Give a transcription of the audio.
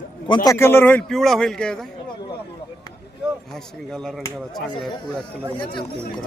कोणता कलर होईल? पिवळा होईल का याचा? हा शेंगाला रंगाला चांगला आहे, पिवळ्या कलर मध्ये येते मित्रांनो.